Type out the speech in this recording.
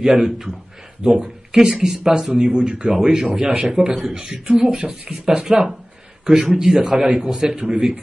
Y a le tout. Donc, qu'est-ce qui se passe au niveau du cœur? Oui, je reviens à chaque fois parce que je suis toujours sur ce qui se passe là. Que je vous le dise à travers les concepts ou le vécu.